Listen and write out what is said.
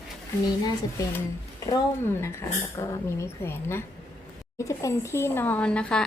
อันนี้น่าจะเป็นร่มนะคะ แล้วก็มีไม้แขวนนะ นี่จะเป็นที่นอนนะคะ